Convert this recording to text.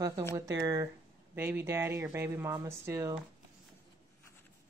Fucking with their baby daddy or baby mama still.